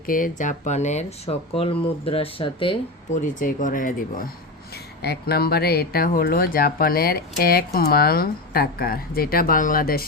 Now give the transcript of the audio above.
জাপানের সকল মুদ্রার সাথে পরিচয় করাইয়া দিব। এক নম্বরে এটা হলো জাপানের 1 মাং টাকা, যেটা বাংলাদেশ।